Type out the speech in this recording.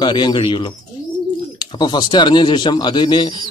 അറിയാൻ കഴിയുള്ളൂ. അപ്പോൾ ഫസ്റ്റ് അറിഞ്ഞതിന് ശേഷം അതിനെ